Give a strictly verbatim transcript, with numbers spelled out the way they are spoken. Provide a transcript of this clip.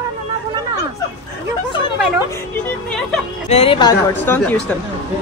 Very bad words, don't use them.